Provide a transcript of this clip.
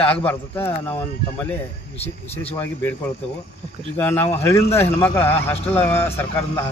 ಆಗಬಾರ್ದು ಅಂತ ನಾವು ತಮ್ಮಲ್ಲಿ ವಿಶೇಷವಾಗಿ ಬೇಡ್ಕೊಳ್ತೇವೆ. ಈಗ ನಾವು ಹಳ್ಳಿಯಿಂದ ಹೆಣ್ಮಕ್ಳ ಹಾಸ್ಟೆಲ್ ಸರ್ಕಾರದಿಂದ.